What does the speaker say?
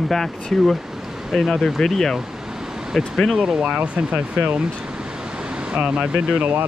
Back to another video. It's been a little while since I filmed. I've been doing a lot